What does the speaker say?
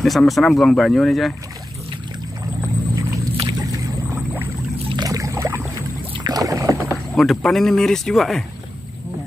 Ini sampai sana buang banyu nih, Ceh. Oh, depan ini miris juga eh.